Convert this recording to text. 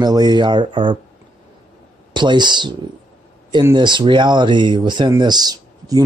Our place in this reality, within this